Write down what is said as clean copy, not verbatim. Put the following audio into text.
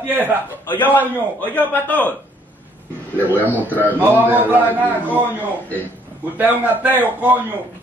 Tierra. Oye, coño. Oye, pastor. Le voy a mostrar. No va a mostrar nada, coño. Usted es un ateo, coño.